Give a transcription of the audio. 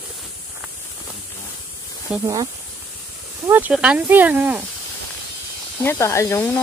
Hả? Quá chuyện ăn gì hả? Nhớ tao giống nó.